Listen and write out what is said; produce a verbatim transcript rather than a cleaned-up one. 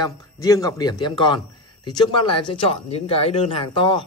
Riêng ngọc điểm thì em còn. Thì trước mắt là em sẽ chọn những cái đơn hàng to.